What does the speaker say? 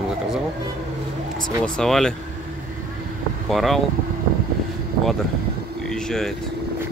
Заказал, согласовали, порал, квадр уезжает.